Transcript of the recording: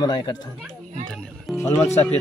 मनाए करथौं। धन्यवाद। हनुमान।